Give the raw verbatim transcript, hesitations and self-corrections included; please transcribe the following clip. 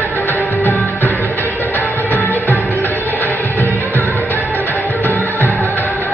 (no speech)